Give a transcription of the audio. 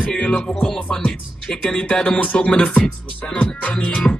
Eerlijk, we komen van niets. Ik ken die tijden, moest ook met de fiets. We zijn aan het rennen.